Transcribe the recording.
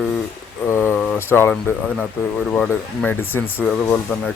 സ്റ്റാളുണ്ട്. അതിനകത്ത് ഒരുപാട് മെഡിസിൻസ്, അതുപോലെ തന്നെ.